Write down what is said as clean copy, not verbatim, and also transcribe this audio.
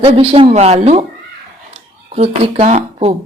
శతభిషం వాళ్ళు కృతిక,